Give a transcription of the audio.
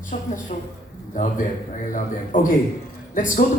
Shook na shook. Love it. I love it. Okay, let's go to